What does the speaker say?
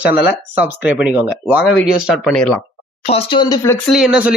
சேனலை சப்ஸ்கிரைப் பண்ணிக்கோங்க. வாங்க வீடியோ ஸ்டார்ட் பண்ணிடலாம். ஃபர்ஸ்ட் வந்து ஃபிளெக்ஸ்லி என்ன சொல்லி